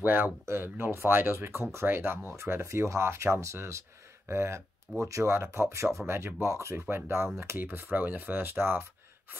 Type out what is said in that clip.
Well, nullified us. We couldn't create that much. We had a few half chances. Woodrow had a pop shot from edge of box, which went down the keeper's throat in the first half.